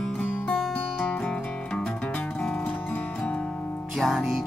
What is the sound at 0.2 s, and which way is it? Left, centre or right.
Music, centre.